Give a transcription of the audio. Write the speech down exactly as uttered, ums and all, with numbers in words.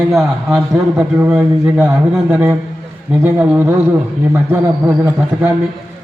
నిజంగా ఆ పేరు పెట్టడం నిజంగా అభినందనీయం. నిజంగా ఈరోజు ఈ మధ్యాహ్న భోజన పథకాన్ని.